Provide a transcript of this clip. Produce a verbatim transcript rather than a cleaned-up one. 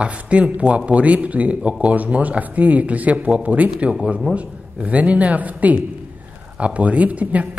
Αυτήν που απορρίπτει ο κόσμος, αυτή η Εκκλησία που απορρίπτει ο κόσμος, δεν είναι αυτή. Απορρίπτει μια